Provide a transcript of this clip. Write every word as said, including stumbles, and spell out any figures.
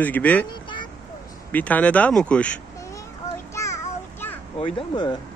Gibi bir tane daha mı kuş? Orada, orada. Oyda mı?